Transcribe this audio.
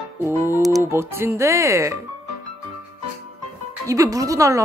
오, 멋진데? 입에 물고 날라.